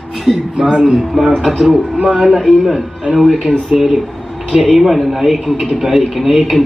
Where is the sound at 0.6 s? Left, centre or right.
Right.